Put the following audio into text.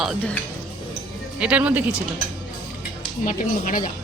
এটার মধ্যে কি ছিল? মাটন মহারাজা।